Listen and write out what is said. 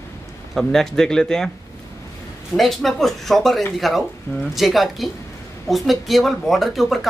अब नेक्स्ट देख लेते हैं। नेक्स्ट मैं आपको शॉपर रेंज दिखा रहा हूँ जेकार्ड की। उसमें केवल बॉर्डर के ऊपर।